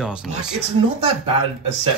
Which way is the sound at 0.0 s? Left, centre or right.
Centre.